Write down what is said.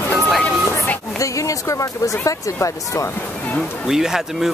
Like these. The Union Square Market was affected by the storm. We had to move.